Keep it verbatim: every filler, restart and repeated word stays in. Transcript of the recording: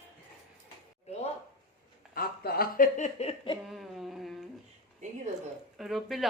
ಆಗ್ತಾ ಹೆಂಗಿದೆ ಅದು? ರುಬ್ಬಿಲ್ಲ.